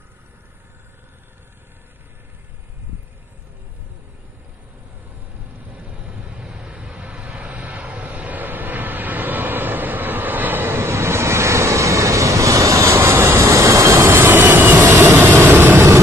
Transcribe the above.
(no speech)